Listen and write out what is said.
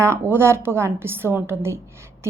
ఓదార్పుగా అనిపిస్తూ ఉంటుంది.